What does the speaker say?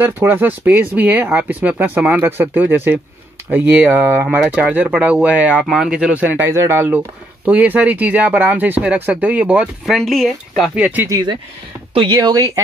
थोड़ा सा स्पेस भी है, आप इसमें अपना सामान रख सकते हो। जैसे ये हमारा चार्जर पड़ा हुआ है, आप मान के चलो सैनिटाइजर डाल लो, तो ये सारी चीज़ें आप आराम से इसमें रख सकते हो। ये बहुत फ्रेंडली है, काफ़ी अच्छी चीज़ है। तो ये हो गई।